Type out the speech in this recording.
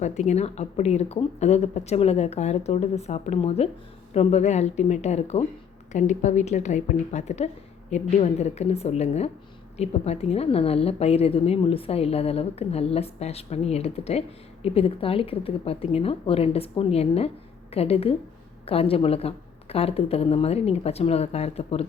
பார்த்திங்கன்னா அப்படி இருக்கும். அதாவது பச்சை மிளகாய் காரத்தோடு இது சாப்பிடும்போது ரொம்பவே அல்டிமேட்டாக இருக்கும். கண்டிப்பாக வீட்டில் ட்ரை பண்ணி பார்த்துட்டு எப்படி வந்திருக்குன்னு சொல்லுங்கள். இப்போ பார்த்திங்கன்னா நான் நல்லா பயிர் எதுவுமே முழுசாக இல்லாத அளவுக்கு நல்லா ஸ்மேஷ் பண்ணி எடுத்துட்டேன். இப்போ இதுக்கு தாளிக்கிறதுக்கு பார்த்திங்கன்னா ஒரு 2 ஸ்பூன் எண்ணெய், கடுகு, காஞ்ச மிளகா, காரத்துக்கு தகுந்த மாதிரி நீங்கள் பச்சை மிளகா காரத்தை பொறுத்து.